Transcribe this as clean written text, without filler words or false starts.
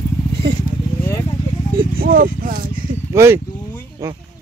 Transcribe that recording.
ও ভাই। ওই। দুই।